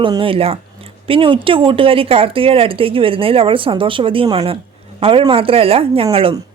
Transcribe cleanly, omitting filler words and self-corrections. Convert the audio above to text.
ഒന്നുമില്ല. പിന്നെ ഉറ്റ കൂട്ടുകാരി കാർത്തികയുടെ അടുത്തേക്ക് വരുന്നതിൽ അവൾ സന്തോഷവതിയുമാണ്. അവൾ മാത്രമല്ല, ഞങ്ങളും.